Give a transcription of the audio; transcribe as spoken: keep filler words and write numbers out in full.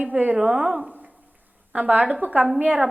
போயிடும். நம்ம அடுப்பு கம்மியாக.